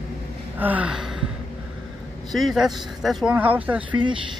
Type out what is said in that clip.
See, that's one house that's finished.